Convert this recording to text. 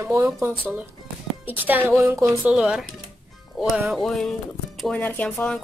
Oyun konsolu. İki tane oyun konsolu var. Oyun oynarken falan.